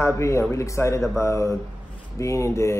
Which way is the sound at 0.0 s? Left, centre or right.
Left.